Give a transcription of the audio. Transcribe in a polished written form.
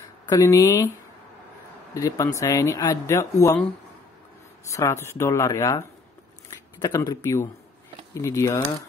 Kali ini di depan saya ini ada uang 100 dolar ya. Kita akan review. Ini dia.